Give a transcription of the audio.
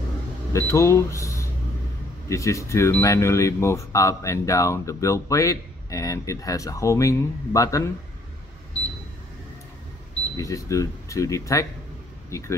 The tools, this is to manually move up and down the build plate, and it has a homing button. This is to detect. You could